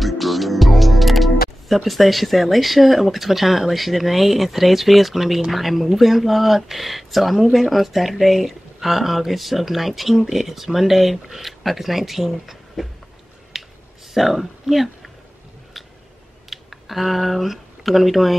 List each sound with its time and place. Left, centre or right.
0.0 s speech: centre
13.5 s a sound: centre
14.1 s speech: centre
16.4 s speech: centre